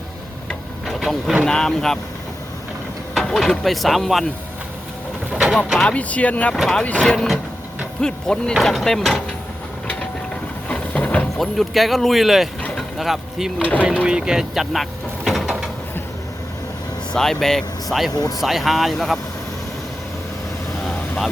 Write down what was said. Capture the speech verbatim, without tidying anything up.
ก็ต้องพึ่งน้ำครับ โอ้หยุดไป สาม วัน เพราะว่าป๋าวิเชียนครับป๋าวิเชียน พืชผลนี่จัดเต็ม ฝนหยุดแกก็ลุยเลยนะครับ ทีมอื่นไม่ลุยแกจัดหนัก สายแบกสายโหดสายฮาอยู่แล้วครับ อ่าป๋า